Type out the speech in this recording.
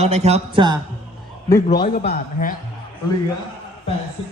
นะครับจาก 100 กว่าบาทนะฮะเหลือ